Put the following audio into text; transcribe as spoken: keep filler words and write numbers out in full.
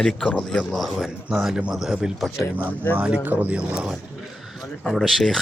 മാലിക് റളിയല്ലാഹു അൻഹു, നാല് മദ്ഹബിൽപ്പെട്ട ഇമാം മാലിക് റളിയല്ലാഹു അൻഹു. അവിടെ ഷെയ്ഖ്.